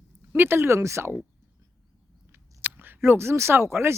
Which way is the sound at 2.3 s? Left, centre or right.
Right.